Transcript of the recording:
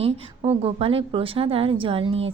ও গোপালের প্রসাদ আর জল নিয়ে।